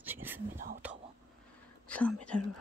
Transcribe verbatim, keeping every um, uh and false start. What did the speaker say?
마치겠습니다. 어, 더워. 감사합니다, 여러분.